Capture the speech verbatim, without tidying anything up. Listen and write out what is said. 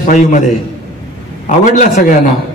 Five मध्ये आवडला सगळ्यांना.